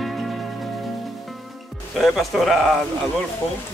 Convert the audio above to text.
Soy el pastor Adolfo.